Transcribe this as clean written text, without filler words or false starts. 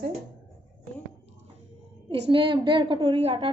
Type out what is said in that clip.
इसमें हम 1.5 कटोरी आटा।